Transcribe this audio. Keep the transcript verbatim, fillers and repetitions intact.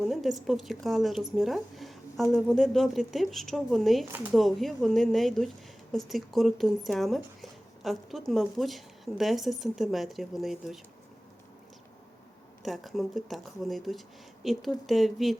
Вони десь повтікали розміри, але вони добрі тим, що вони довгі, вони не йдуть ось ці коротунцями, а тут, мабуть, десять сантиметрів вони йдуть. Так, мабуть, так вони йдуть. І тут, де від